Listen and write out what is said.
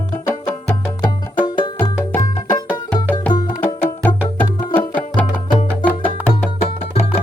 (no speech)